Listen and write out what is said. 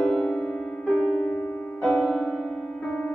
(no speech)